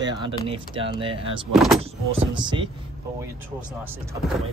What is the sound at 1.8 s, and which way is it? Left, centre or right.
Speech, centre.